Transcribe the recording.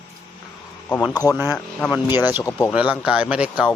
ก็เหมือนคนนะฮะ ถ้ามันมีอะไรสกปรกในร่างกายไม่ได้เกา